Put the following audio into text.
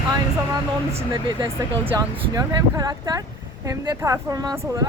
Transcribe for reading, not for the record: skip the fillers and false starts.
Aynı zamanda onun için de bir destek alacağını düşünüyorum. Hem karakter hem de performans olarak.